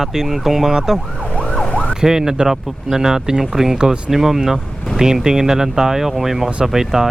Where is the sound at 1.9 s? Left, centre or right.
Centre.